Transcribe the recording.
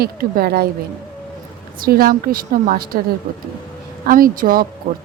একটু বেড়াইবেন। শ্রীরামকৃষ্ণ মাস্টারের প্রতি, আমি জপ করতাম।